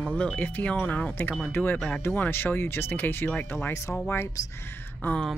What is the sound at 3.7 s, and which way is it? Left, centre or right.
Speech, left.